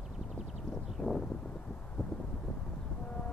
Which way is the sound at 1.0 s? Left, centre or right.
Centre.